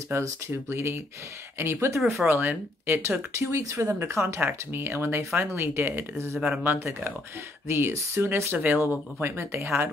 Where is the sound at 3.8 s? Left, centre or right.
Right.